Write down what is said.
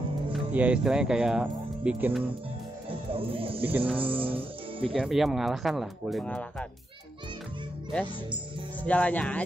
Ya istilahnya kayak bikin ya mengalahkan lah kulitnya. Mengalahkan. Ya, sejalannya.